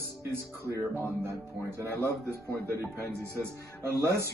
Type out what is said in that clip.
Is clear on that point. And I love this point that he pens. He says, unless